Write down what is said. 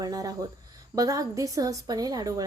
वळणार आहोत. बघा, अगदी सहजपणे लाडू.